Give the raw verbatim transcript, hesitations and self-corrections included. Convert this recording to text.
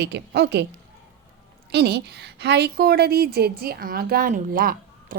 Okay, ഇനി ഹൈക്കോടതി judge ആകാനുള്ള.